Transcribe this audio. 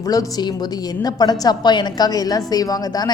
இவ்வளோ செய்யும்போது என்ன படைச்ச அப்பா எனக்காக எல்லாம் செய்வாங்க தானே.